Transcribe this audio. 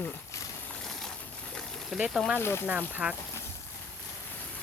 ก็เลยต้องมารดน้ำผัก